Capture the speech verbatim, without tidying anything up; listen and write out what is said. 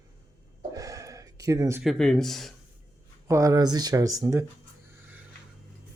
Kediniz, köpeğiniz bu arazi içerisinde.